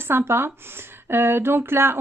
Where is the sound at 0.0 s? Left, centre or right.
Right.